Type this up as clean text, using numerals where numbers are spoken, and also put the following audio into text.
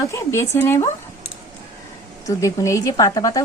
ওকে বেছে নেব। তো দেখুন এই যে পাতা পাতা।